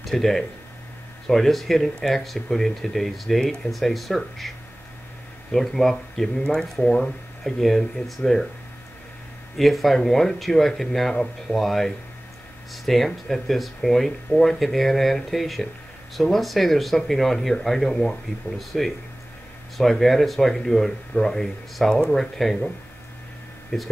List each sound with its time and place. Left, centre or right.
0.0 s speech: centre
9.6 s speech: centre
23.7 s speech: centre